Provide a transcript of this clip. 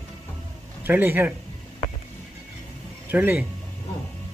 Charlie, here. Charlie.